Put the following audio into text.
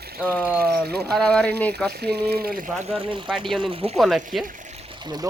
લોહારાવાળીની, કસીની ને ઓલી ભાદરની ને પાડીઓની ભૂકો નાખીએ ને.